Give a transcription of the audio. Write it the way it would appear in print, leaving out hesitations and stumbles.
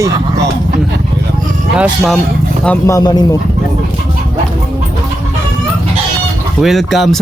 Has mama nimo. Welcome.